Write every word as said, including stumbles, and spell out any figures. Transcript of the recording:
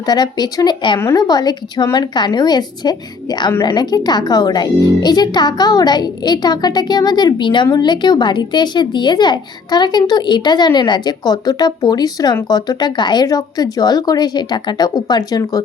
তারা পেছনে এমনও বলে, কিছু আমার কানেও এসছে যে আমরা নাকি টাকা ওড়াই। এই যে টাকা ওড়াই, এই টাকাটা কি আমাদের বিনামূল্যে কেউ বাড়িতে এসে দিয়ে যায়? তারা কিন্তু এটা জানে না যে কতটা পরিশ্রম, কতটা গায়ের রক্ত জল করে সেই টাকাটা উপার্জন করতে।